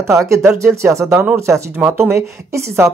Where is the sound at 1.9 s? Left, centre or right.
Right.